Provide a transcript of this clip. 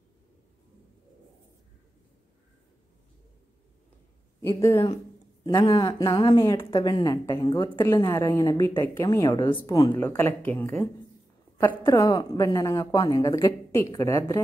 ಇದು ನಂಗ ಮೇಡ್ತ ಬೆಣ್ಣೆ ಹೆಂಗೆ ಒತ್ತರ್ಲ ನೇರ ഇങ്ങനെ ಬೀಟಕ್ಕೆ മിയോಡು ಸ್ಪೂನ್ಲು ಕಲಕ್ಕೆಂಗೆ ಪತ್ರ ಬೆಣ್ಣೆ ನಂಗೆ ಕೋನೆಂಗೆ ಅದು ಗಟ್ಟಿ ಇಕ್ಕಡು. ಅದ್ರ.